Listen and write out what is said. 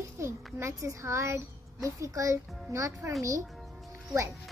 You think maths is hard, difficult, not for me? Well,